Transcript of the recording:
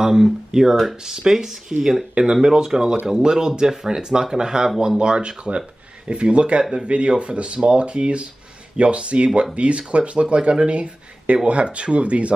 Your space key in the middle is going to look a little different. It's not going to have one large clip. If you look at the video for the small keys, you'll see what these clips look like underneath. It will have two of these.